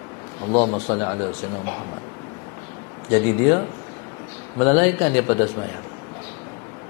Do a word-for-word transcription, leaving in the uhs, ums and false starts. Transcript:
Allahumma salli ala sayyidina Muhammad. Jadi dia melalaikan daripada sembahyang.